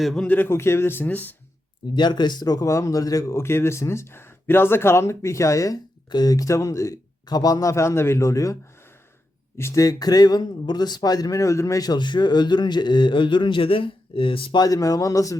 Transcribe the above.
Bunu direkt okuyabilirsiniz. Diğer klasikleri okumadan bunları direkt okuyabilirsiniz. Biraz da karanlık bir hikaye. Kitabın kapağından falan da belli oluyor. İşte Kraven burada Spider-Man'i öldürmeye çalışıyor. Öldürünce de Spider-Man olmanın nasıl